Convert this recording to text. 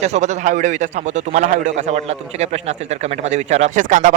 त्यासोबतच हा व्हिडिओ इथंच थांबवतो. तुम्हाला हा व्हिडिओ कसा वाटला? तुमचे काही प्रश्न असतील तर कमेंटमध्ये विचारा. तसेच कांदा.